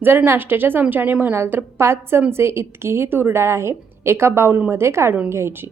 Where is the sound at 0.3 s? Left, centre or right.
Right.